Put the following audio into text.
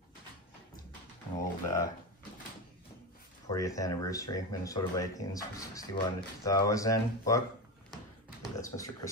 An old 40th anniversary Minnesota Vikings from 61 to 2000 book. That's Mr. Chris.